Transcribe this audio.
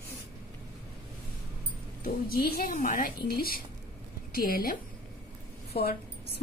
तो ये है हमारा English TLM for.